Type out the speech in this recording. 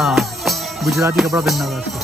हाँ, गुजराती कपड़ा पहनना था इसको।